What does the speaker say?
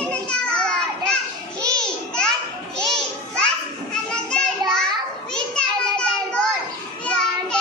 Water. He dug his first another dog with another bone.